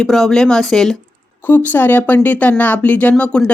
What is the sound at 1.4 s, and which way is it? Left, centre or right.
Speech, left.